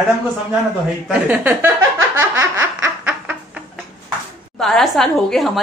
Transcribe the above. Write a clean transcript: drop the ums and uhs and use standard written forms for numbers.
Madam को समझाना तो है इतना। 12 साल हो गए हमारी।